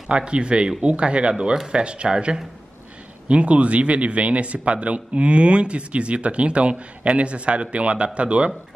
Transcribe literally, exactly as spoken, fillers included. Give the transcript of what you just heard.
Aqui veio o carregador Fast Charger. Inclusive ele vem nesse padrão muito esquisito aqui, então é necessário ter um adaptador.